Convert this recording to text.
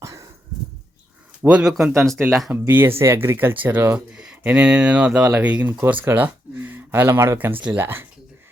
ಓದಬೇಕು ಅಂತ ಅನಿಸ್ಲಿಲ್ಲ? BSc agriculture ಏನೇನೇನೇನೋ ಅದಾವಲ್ಲ ಈಗಿನ ಕೋರ್ಸ್ಗಳು, ಅವೆಲ್ಲ ಮಾಡ್ಬೇಕು ಅನಿಸ್ಲಿಲ್ಲ?